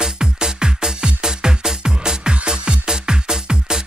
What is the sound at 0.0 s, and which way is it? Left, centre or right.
Music, centre.